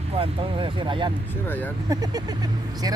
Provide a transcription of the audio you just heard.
Kwanto si Ryan. Si Ryan. Si.